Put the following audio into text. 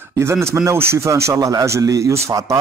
إذا نتمناو الشفاء ان شاء الله العاجل ليوسف عطال.